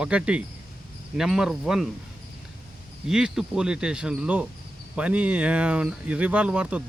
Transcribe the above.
ఒకటి, number 1, east police స్టేషన్లో రివాల్వర్తో.